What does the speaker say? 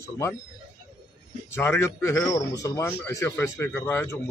मुसलमान जारहियत पे है और मुसलमान ऐसे फैसले कर रहा है जो।